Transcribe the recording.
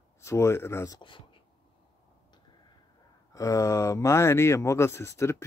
svoj razgovor. Maja nije mogla se strpiti.